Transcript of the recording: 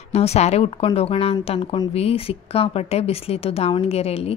ನಾವು ಸ್ಯಾರಿ ಉಟ್ಕೊಂಡು ಹೋಗೋಣ ಅಂತ ಅಂದ್ಕೊಂಡ್ವಿ. ಸಿಕ್ಕಾಪಟ್ಟೆ ಬಿಸಿಲಿತ್ತು ದಾವಣಗೆರೆಯಲ್ಲಿ.